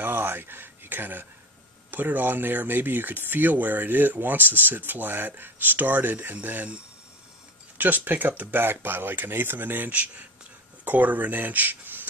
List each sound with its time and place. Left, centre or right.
0.0 s speech: right
7.7 s speech: right